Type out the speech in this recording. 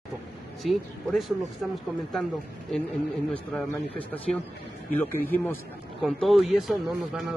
¿Sí? Por eso es lo que estamos comentando en nuestra manifestación y lo que dijimos, con todo y eso no nos van a